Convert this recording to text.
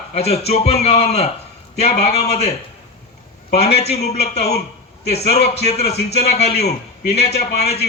अशा 54 गावांना त्या भागामध्ये पाण्याची मुबलकता होऊन ते सर्व क्षेत्र सिंचनाखाली येऊन पिण्याच्या पाण्याची.